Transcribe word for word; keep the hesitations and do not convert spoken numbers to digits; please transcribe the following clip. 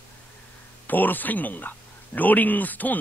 ポール・サイモンがローリング・ストーン。